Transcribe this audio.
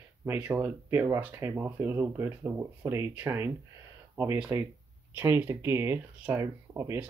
Made sure a bit of rust came off. It was all good for the chain. Obviously, changed the gear, so obviously.